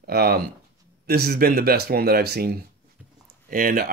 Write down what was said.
This has been the best one that I've seen. And